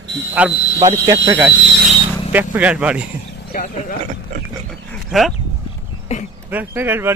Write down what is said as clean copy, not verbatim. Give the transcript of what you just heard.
আর বাড়ি pack প্যাকায়, pack প্যাকায় বাড়ি। হ্যাঁ, প্যাক প্যাকায় বাড়ি।